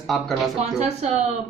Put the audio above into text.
आप करवा सकते हो। कौन सा?